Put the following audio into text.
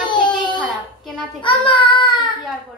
থেকেই খারাপ, কেনা থেকে কি আর।